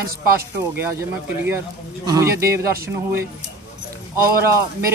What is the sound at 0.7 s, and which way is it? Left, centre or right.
Speech, centre.